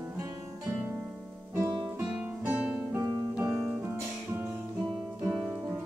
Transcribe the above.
(no speech)